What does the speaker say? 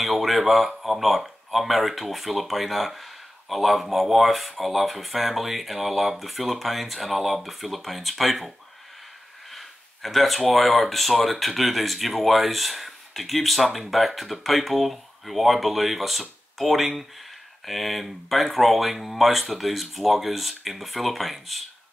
Or whatever. I'm not. I'm married to a Filipina. I love my wife, I love her family, and I love the Philippines, and I love the Philippines people. And that's why I've decided to do these giveaways, to give something back to the people who I believe are supporting and bankrolling most of these vloggers in the Philippines.